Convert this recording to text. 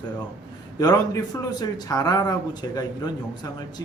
여러분들이 플룻을 잘하라고 제가 이런 영상을 찍.